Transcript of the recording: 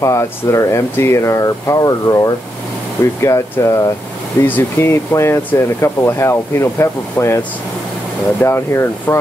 Pots that are empty in our PowerGrower. We've got these zucchini plants and a couple of jalapeno pepper plants down here in front.